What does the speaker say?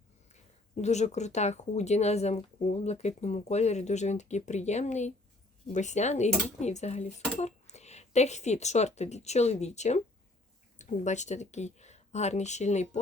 Дуже крута худі на замку в блакитному кольорі, дуже він такий приємний, весняний, літній, взагалі супер. Техфіт шорти для чоловічі. Бачите, такий гарний щільний.